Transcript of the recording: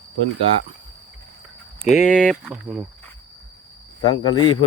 เพิ่นกะเก็บ สังกะรีเพิ่น